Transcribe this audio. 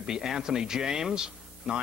Be Anthony James,